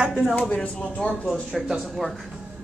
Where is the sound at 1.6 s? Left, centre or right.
Centre.